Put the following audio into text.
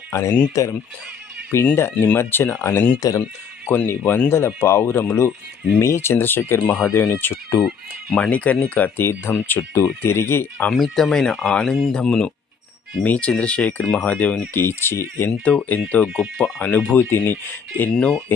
అనంతరం పిండ నిమజ్జన అనంతరం కొన్ని వందల పావురములు మీ చంద్రశేఖర్ మహాదేవుని చుట్టూ, మణికర్ణిక తీర్థం చుట్టూ తిరిగి అమితమైన ఆనందమును మీ చంద్రశేఖర్ మహాదేవునికి ఇచ్చి ఎంతో ఎంతో గొప్ప అనుభూతిని ఎన్నో.